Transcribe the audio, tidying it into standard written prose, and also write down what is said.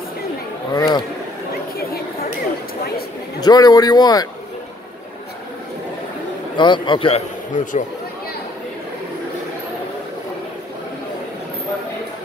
I know. Jordan, what do you want? Okay, neutral.